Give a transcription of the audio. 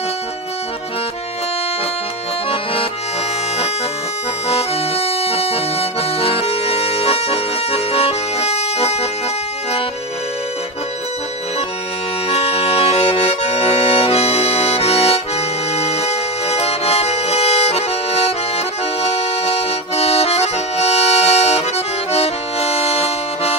(no speech)